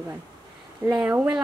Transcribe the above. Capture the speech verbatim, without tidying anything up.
ก่อน แล้วเวลา